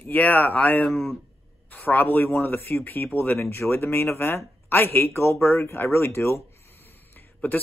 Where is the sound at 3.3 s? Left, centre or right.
Left.